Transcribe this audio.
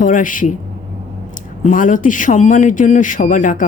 ফরাসি। মালতীর সম্মানের জন্য সভা ডাকা।